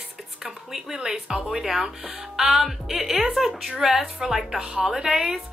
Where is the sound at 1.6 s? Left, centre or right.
Centre.